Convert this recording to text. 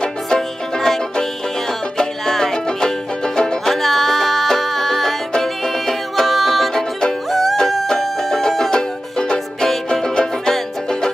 See like me or be like me. All I really wanna do is, baby, be friends with you.